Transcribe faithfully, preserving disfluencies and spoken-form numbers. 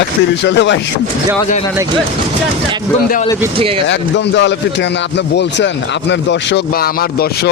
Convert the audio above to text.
তিরিশ হলে ভাই দেওয়া যায় না নাকি? একদম দেওয়ালে পিঠ থেকে গেছে। একদম দেওয়ালে পিঠে না। আপনি বলছেন, আপনার দর্শক বা আমার দর্শক।